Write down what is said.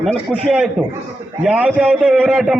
ನನಗೆ ಖುಷಿ ಆಯ್ತು. ಯಾವ್ದ್ಯಾವ್ದೋ ಹೋರಾಟ.